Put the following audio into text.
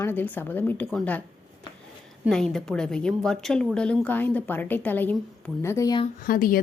மனதில் சபதமிட்டு கொண்டாள். நைந்த புடவையும் வற்றல் உடலும் காய்ந்த பரட்டை தலையும் புன்னகையா? அது.